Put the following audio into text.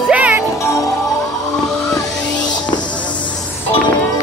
It!